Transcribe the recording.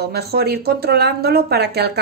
Mejor ir controlándolo para que al